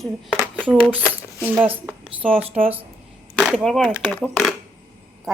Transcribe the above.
Fruits কিংবা sauce toss দিতে পারবো। আর একটা এরকম।